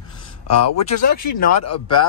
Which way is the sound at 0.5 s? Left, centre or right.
Left.